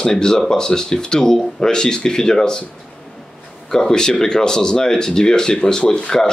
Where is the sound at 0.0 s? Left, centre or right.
Centre.